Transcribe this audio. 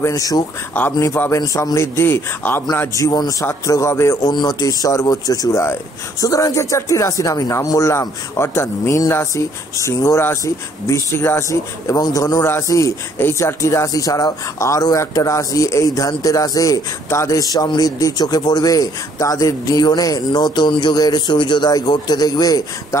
সুখ, আপনি পাবেন সমৃদ্ধি, আপনার জীবন সার্থক হবে উন্নতির সর্বোচ্চ চূড়ায়। সুতরাং যে চারটি রাশির আমি নাম বললাম, অর্থাৎ মীন রাশি, সিংহ রাশি, বৃশ্চিক রাশি এবং ধনু রাশি, এই চারটি রাশি ছাড়াও আরও একটা রাশি এই ধনতেরাসে তাদের সমৃদ্ধি চোখে পড়বে, তাদের জীবনে নতুন যুগের সূর্যোদয় ঘটতে দেখবে।